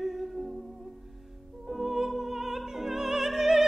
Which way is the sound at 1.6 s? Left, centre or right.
Centre.